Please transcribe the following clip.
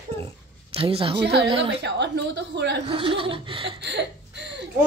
Thấy sao không? Chứ nó phải chọn nu tôi hù là.